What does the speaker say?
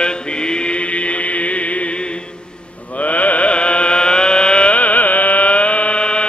Ti.